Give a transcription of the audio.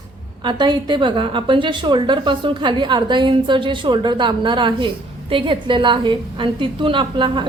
आता इथे बघा, आपण जे शोल्डरपासून खाली अर्धा इंच जे शोल्डर दाबणार आहे ते घेतलेलं आहे आणि तिथून आपला हा.